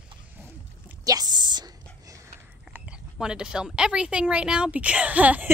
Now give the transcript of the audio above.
Yes. Wanted to film everything right now because